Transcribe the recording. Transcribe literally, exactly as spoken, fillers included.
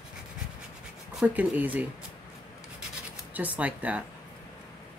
Quick and easy, just like that.